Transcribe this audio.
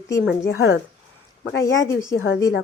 ती म्हणजे हळद. बघा, या दिवशी हळदीला.